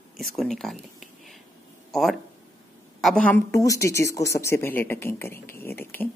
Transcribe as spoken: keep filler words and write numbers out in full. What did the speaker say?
इसको निकाल लेंगे। और अब हम टू स्टिचेस को सबसे पहले टकिंग करेंगे। ये देखें।